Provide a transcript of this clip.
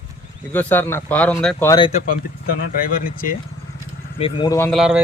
ఇదిగో సార్ నా కారు ఉంది, కారు అయితే పంపిస్తాను డ్రైవర్ని ఇచ్చి. మీకు 360.